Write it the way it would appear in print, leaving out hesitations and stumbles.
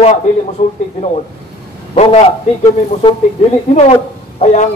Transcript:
Dili musulti tinuod. Mao nga di kami musulti dili tinuod kay ang.